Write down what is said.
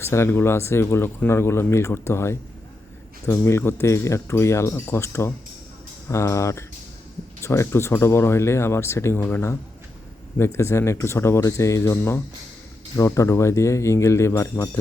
স্যালাডগুলো আছে এগুলো কর্নারগুলো মিল করতে হয়। তো মিল করতে একটু কষ্ট, আর একটু ছোট বড় হইলে আবার সেটিং হবে না। দেখতেছেন একটু ছোট বড় হয়েছে, এই জন্য রডটা ঢোকাই দিয়ে ইঙ্গেল দিয়ে বাড়ি মারতে।